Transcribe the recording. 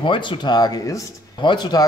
Heutzutage ist. Heutzutage